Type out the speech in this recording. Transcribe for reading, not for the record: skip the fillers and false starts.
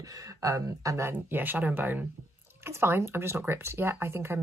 And then, yeah, Shadow and Bone. It's fine. I'm just not gripped yet. I think I'm